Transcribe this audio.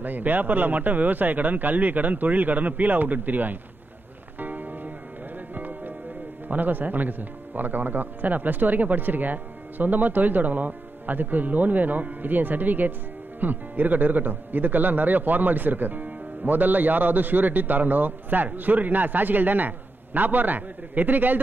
பேப்பர்ல மட்டும் விவசாய கடன், கல்வி கடன், தொழில் கடன் பீலா விட்டுட்டு திரிவாங்க. வணக்கம் சார். வணக்கம் சார். வணக்கம் வணக்கம் சார். நான் +2 வரைக்கும் படிச்சிருக்கேன். சொந்தமாக தொழில் தொடங்கணும், அதுக்கு லோன் வேணும். இது என் சர்டிஃபிகேட்ஸ். இருக்கட்டும் இருக்கட்டும். இதுக்கெல்லாம் நிறைய ஃபார்மாலிட்டிஸ் இருக்கு. முதல்ல யாராவது ஷூரிட்டி தரணும். சார், ஷூரிட்டினா சாட்சிகள் தானே? நான் போடுறேன். எத்தனை கையெழுத்து?